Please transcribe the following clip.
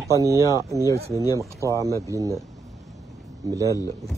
الوطنية 108 مقطوعة ما بين ملال.